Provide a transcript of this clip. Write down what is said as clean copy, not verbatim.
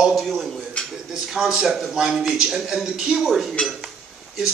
All dealing with, this concept of Miami Beach. And the key word here is